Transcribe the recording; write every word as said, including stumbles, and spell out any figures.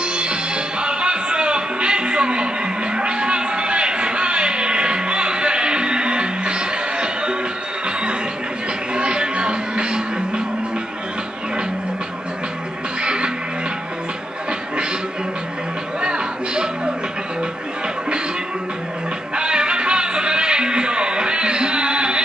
Al basso Enzo, un applauso per Enzo, dai, forte! Dai, un applauso per Enzo, eh, dai!